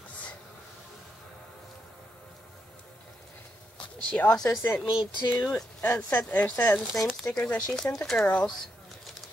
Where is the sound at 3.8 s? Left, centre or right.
Left.